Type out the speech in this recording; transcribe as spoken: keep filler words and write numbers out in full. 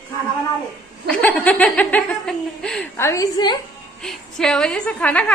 खाना बना ले। अभी से छह बजे से खाना खा।